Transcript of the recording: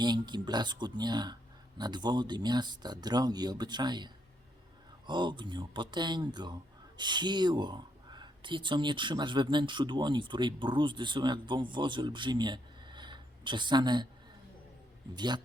Miękkim blasku dnia, nad wody, miasta, drogi, obyczaje. Ogniu, potęgo, siło, ty, co mnie trzymasz we wnętrzu dłoni, której bruzdy są jak wąwozy olbrzymie, czesane wiatrem.